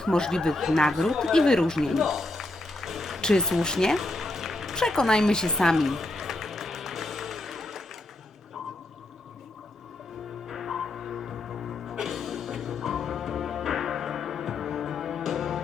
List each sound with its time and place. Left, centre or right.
0.0 s speech: centre
0.5 s speech: centre
1.9 s music: centre
3.2 s speech: centre
3.9 s music: centre
4.9 s speech: centre
5.7 s music: centre
10.5 s music: centre